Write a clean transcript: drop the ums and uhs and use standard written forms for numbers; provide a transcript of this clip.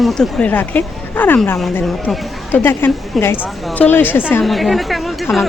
মতো করে রাখে আর আমরা আমাদের মতো। তো দেখেন গাইস, চলে এসেছে আমাদের।